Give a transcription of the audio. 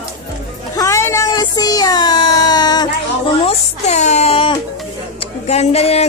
Hi, Nang Lucia! Kumusta? Ganda niya.